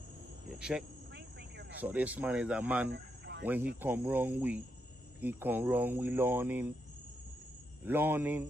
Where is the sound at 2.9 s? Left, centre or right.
Right.